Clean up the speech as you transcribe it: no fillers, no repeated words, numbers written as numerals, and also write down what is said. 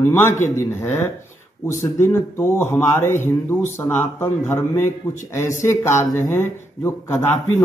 पूर्णिमा के दिन है, उस दिन तो हमारे हिंदू सनातन धर्म में कुछ ऐसे कार्य हैं जो कदापि।